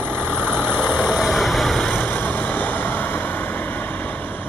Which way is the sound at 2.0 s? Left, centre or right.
Left.